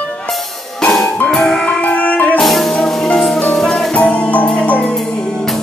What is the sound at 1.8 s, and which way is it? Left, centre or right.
Music, left.